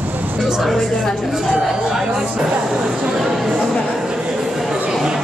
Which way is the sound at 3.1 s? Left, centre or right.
Centre.